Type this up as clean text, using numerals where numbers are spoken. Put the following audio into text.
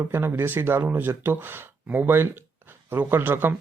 રૂપિયાનો વિદેશી દારૂનો જથ્થો, મોબાઈલ, રોકડ રકમ.